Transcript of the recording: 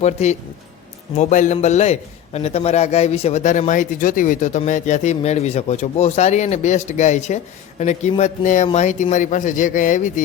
પરથી mobile number લઈ અને તમારે આ ગાય વિશે વધારે માહિતી જોતી હોય તો તમે ત્યાંથી મેળવી શકો છો. બહુ સારી અને બેસ્ટ ગાય છે અને કિંમતને માહિતી મારી પાસે જે કંઈ આવી હતી.